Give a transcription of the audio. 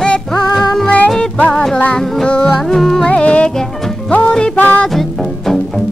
One-way bottle, I'm the one-way gal. For deposit.